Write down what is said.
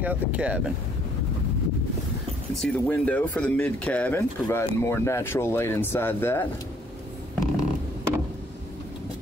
Out the cabin. You can see the window for the mid-cabin, providing more natural light inside that.